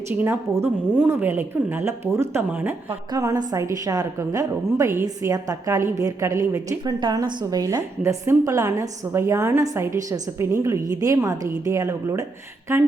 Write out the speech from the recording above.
வச்சிங்கன்னா போதும், 3 வேளைக்கும் நல்ல பொருத்தமான பக்காவான சைடிஷ்ஷாக இருக்குங்க. ரொம்ப ஈஸியாக தக்காளியும் வேர்க்கடலையும் வச்சு டிஃப்ரெண்ட்டான சுவையில் இந்த சிம்பிளான சுவையான side dish recipe நீங்களும் இதே மாதிரி இதே அளவுகளோட.